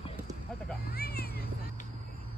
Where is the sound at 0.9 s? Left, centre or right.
Left.